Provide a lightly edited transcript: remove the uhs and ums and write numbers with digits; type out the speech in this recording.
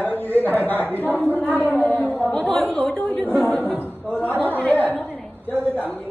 Như thế này này. Thôi thôi rồi, tôi đừng. Tôi nói thế chứ cái chẳng gì.